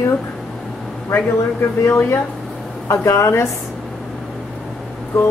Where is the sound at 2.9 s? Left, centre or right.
Left.